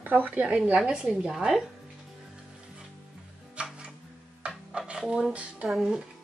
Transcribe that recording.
Braucht ihr ein langes Lineal und dann